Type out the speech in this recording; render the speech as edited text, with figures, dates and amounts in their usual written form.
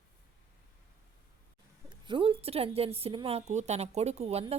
Rules Ranjan సినిమాకు తన కొడుకు 100.